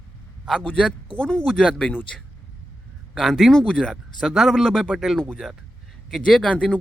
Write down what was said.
આ ગુજરાત કોનું ગુજરાત બન્યું છે? ગાંધીનું ગુજરાત, સરદાર વલ્લભભાઈ પટેલનું ગુજરાત, કે જે ગાંધીનું.